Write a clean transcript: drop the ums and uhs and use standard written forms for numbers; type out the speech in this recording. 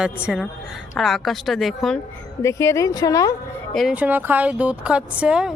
যাচ্ছে না। আর আকাশটা দেখুন, দেখি এরিন সোনা, এরিন সোনা খায়, দুধ খাচ্ছে।